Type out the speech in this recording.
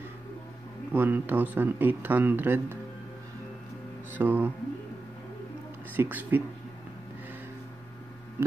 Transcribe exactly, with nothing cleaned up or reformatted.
one thousand eight hundred. So six feet.